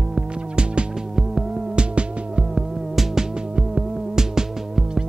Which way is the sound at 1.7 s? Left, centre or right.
Centre.